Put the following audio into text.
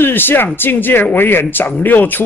相境界为缘，长六处。